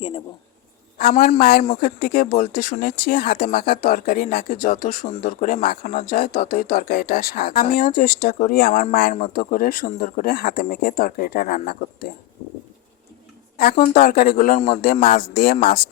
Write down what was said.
নেব। আমার মায়ের মুখের থেকে বলতে শুনেছি, হাতে মাখা তরকারি নাকি যত সুন্দর করে মাখানো যায় ততই তরকারিটা স্বাদ। আমিও চেষ্টা করি আমার মায়ের মতো করে সুন্দর করে হাতে মেখে তরকারিটা রান্না করতে। এখন তরকারিগুলোর মধ্যে মাছ দিয়ে মাছ।